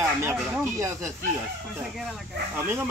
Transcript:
Mira, pero aquí hace así, o sea, a mí no me